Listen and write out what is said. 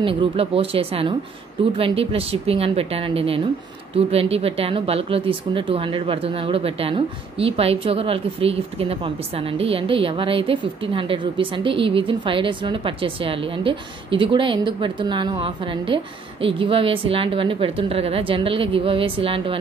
నేను గ్రూప్లో పోస్ట్ చేశాను. 220 ప్లస్ షిప్పింగ్ అని పెట్టానండి. నేను 220 పెట్టాను, బల్క్లో తీసుకుంటే 200 పడుతుందని కూడా పెట్టాను. ఈ పైప్ చోకర్ వాళ్ళకి ఫ్రీ గిఫ్ట్ కింద పంపిస్తానండి. అంటే ఎవరైతే 1500 రూపీస్ అంటే ఈ వితిన్ 5 డేస్లోనే పర్చేస్ చేయాలి. అంటే ఇది కూడా ఎందుకు పెడుతున్నాను ఆఫర్ అంటే, ఈ గివ్ అవేస్ ఇలాంటివన్నీ పెడుతుంటారు కదా, జనరల్గా గివ్ అవేస్ ఇలాంటివన్నీ.